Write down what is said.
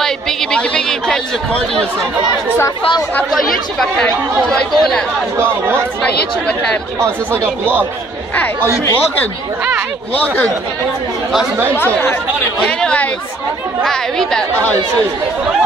Like biggie, biggie, biggie Why are you recording yourself? So I've got a YouTube account. Do I go on it? You got a what? A YouTube account. Oh, is this like a blog? Aye. Are you blogging? Aye. Blogging? That's mental. Anyway, aye, wee bit. Aye, see.